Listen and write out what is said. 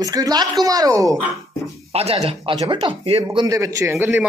उसकी लात को मारो। आजा आजा आजा बेटा, ये गंदे बच्चे हैं, गंदी।